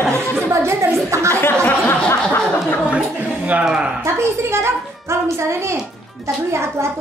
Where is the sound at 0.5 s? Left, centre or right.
Right.